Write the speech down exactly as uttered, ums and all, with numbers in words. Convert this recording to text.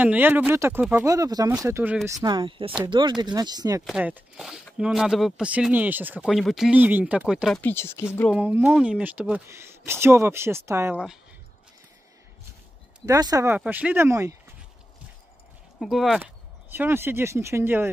Но я люблю такую погоду, потому что это уже весна. Если дождик, значит, снег тает. Но надо бы посильнее сейчас какой-нибудь ливень такой тропический с громом и молниями, чтобы все вообще стаяло. Да, сова, пошли домой? Угува, что сидишь, ничего не делаешь?